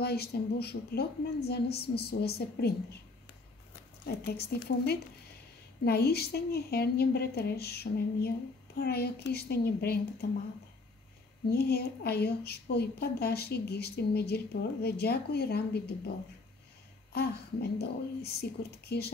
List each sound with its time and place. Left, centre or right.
0.0 s a woman's voice: left
4.0 s a woman's voice: left
11.5 s a woman's voice: left
17.1 s a woman's voice: left